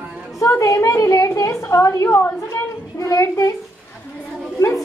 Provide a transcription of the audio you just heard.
So they may relate this, or you also can relate this. Means.